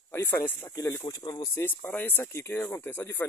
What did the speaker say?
A diferença daquele ali que eu mostrei para vocês para esse aqui, o que que acontece? A diferença.